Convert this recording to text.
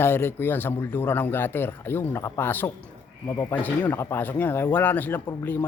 Direct ko yan sa moldura ng gutter. Ayun, nakapasok. Mapapansin nyo, nakapasok niya. Kaya wala na silang problema.